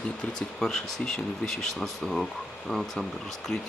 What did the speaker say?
31 січня 2016 року. Пан Олександр, розкажіть.